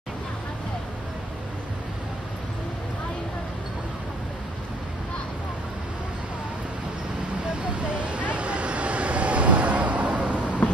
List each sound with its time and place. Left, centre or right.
7.9 s vehicle: right